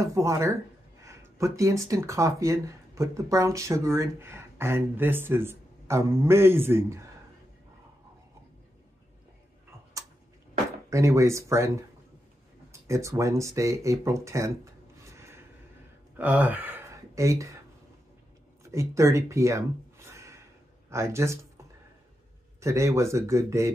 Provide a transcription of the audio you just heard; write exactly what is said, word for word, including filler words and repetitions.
Of water, put the instant coffee in, put the brown sugar in, and this is amazing. Anyways, friend, it's Wednesday, April tenth, uh, eight, eight thirty P M I just, today was a good day.